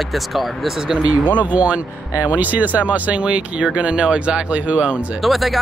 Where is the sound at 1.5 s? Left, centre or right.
Right.